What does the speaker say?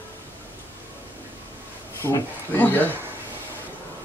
Ooh, there you go.